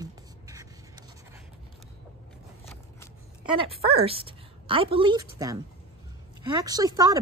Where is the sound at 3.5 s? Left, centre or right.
Centre.